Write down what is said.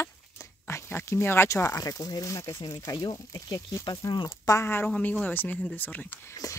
Ay, aquí me agacho a recoger una que se me cayó. Es que aquí pasan los pájaros, amigos, a ver si me hacen desorden.